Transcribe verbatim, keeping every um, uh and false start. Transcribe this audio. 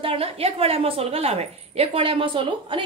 एक वळ्या मसोल घाला हांवें, एक वळ्या मसोलू आनी.